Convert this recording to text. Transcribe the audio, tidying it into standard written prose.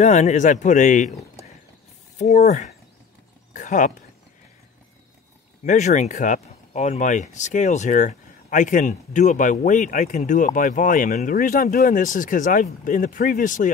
Done is I put a 4-cup measuring cup on my scales here. I can do it by weight, I can do it by volume. And the reason I'm doing this is because previously.